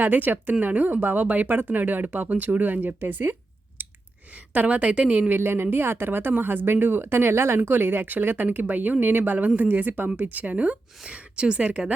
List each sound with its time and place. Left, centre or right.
0.0 s speech: right
3.8 s clicking: right
4.5 s speech: right
5.3 s speech: right
7.7 s speech: right
11.0 s speech: centre